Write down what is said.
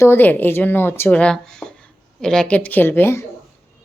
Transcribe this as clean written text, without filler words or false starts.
তো ওদের, এই জন্য হচ্ছে ওরা র্যাকেট খেলবে।